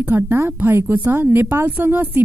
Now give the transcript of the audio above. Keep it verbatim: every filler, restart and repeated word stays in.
घटना भएको छ। नेपालसँग।